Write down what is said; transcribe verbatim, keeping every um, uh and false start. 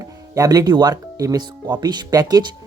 Ability work M S Office package.